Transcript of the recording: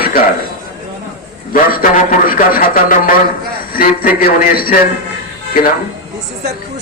পুরস্কার 10তম পুরস্কার 57 নম্বর সিট থেকে উনি এসছেন। কি নাম?